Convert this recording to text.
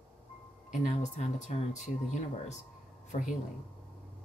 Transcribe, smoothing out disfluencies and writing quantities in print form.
And now it's time to turn to the universe for healing.